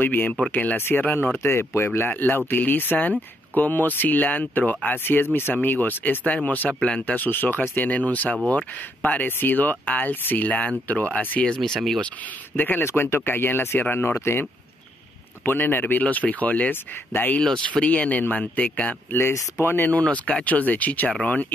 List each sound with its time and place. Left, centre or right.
0.0 s speech: left
1.4 s speech: left
1.9 s speech: left
11.4 s speech: centre
12.5 s speech: left
15.4 s speech: left
19.3 s speech: left